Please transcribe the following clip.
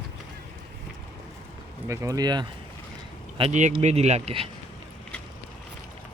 બાકી ઓલી આ હજી એક બે દી લાગે.